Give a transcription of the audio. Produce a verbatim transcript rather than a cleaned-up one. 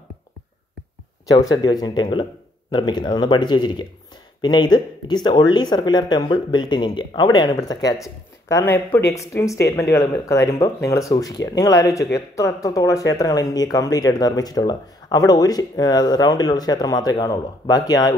ചൗഷത് Yojana temple നിർമ്മിക്കുന്നത്. അതൊന്ന് പഠിച്ചു വെച്ചിരിക്കുക. പിന്നെ ഇത് it is the only circular temple built in India. അവിടെയാണ് ഇവിടുത്തെ ക്യാച്ച്. കാരണം എപ്പോഴും എക്സ്ട്രീം സ്റ്റേറ്റ്മെൻറ്റുകൾ തരുമ്പോൾ നിങ്ങൾ സൂക്ഷിക്കുക. നിങ്ങൾ ആലോചിച്ച് നോക്കുക, എത്ര എത്രത്തോളം ക്ഷേത്രങ്ങൾ ഇന്ത്യ കംപ്ലീറ്റ് ആയിട്ട് നിർമ്മിച്ചിട്ടുള്ളത്. അവിടെ ഒരു റൗണ്ടിലുള്ള ക്ഷേത്രം മാത്രമേ കാണുള്ളൂ. ബാക്കി ആ.